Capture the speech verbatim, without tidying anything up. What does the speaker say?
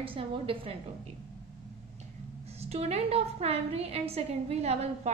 हैं वो डिफरेंट होगी। Student of primary and secondary level.